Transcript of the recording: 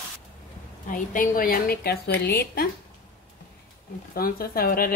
Ahí tengo ya mi cazuelita. Entonces ahora le